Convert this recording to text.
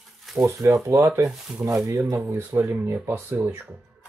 После оплаты мгновенно выслали мне посылочку.